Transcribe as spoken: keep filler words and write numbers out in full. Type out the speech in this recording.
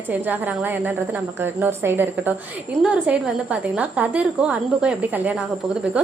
Change ஆகுறாங்களா என்னன்றது நமக்கு இன்னொரு சைடு இருக்கட்டும். இன்னொரு சைடு வந்து பார்த்தீங்கன்னா கதிருக்கும் அன்புக்கும் எப்படி கல்யாணம் ஆக போகுது? Because.